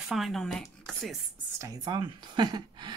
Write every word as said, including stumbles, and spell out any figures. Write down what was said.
Fine on it because it stays on.